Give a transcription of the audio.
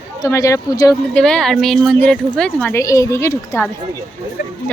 তোমরা যারা পুজো দেবে আর মেন মন্দিরে ঢুকবে, তোমাদের এই দিকে ঢুকতে হবে।